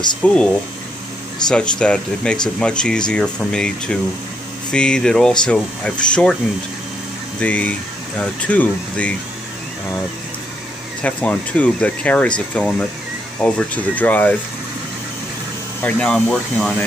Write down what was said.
Spool such that it makes it much easier for me to feed. It also, I've shortened the tube, the Teflon tube that carries the filament over to the drive. All right, now I'm working on